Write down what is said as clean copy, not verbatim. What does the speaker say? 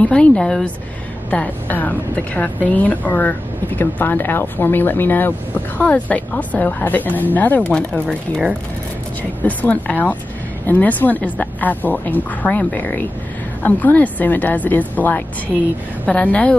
Anybody knows that the caffeine, or if you can find out for me, let me know, because they also have it in another one over here. Check this one out. And this one is the apple and cranberry. I'm gonna assume it does. It is black tea, but I know